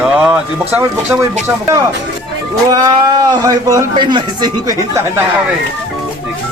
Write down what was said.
Oh, sige, buksan mo, buksan mo, buksan mo. Wow, may ballpen, may 50 na kami.